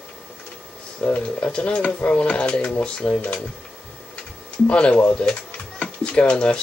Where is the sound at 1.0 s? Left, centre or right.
Left.